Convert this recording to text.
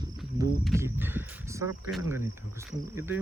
Bukid. Sarap kaya ng ganito. Gusto, ito yung